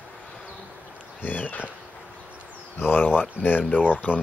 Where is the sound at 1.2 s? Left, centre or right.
Left.